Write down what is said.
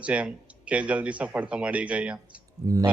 છે એમ કે જલ્દી સફળતા મળી ગઈ એમ. નહીં.